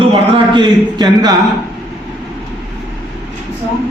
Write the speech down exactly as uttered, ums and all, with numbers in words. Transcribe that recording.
ಹೊಡೆದ್ರಾಕಿ ಕೆನ್ಗ.